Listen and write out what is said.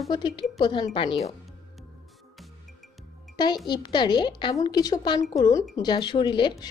শরবত একটি প্রধান পানীয়। তাই ইফতারে এমন কিছু পান করুন যা শরীরের